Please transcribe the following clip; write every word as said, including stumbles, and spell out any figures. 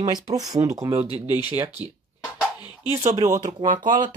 Mais profundo, como eu deixei aqui. E sobre o outro com a cola.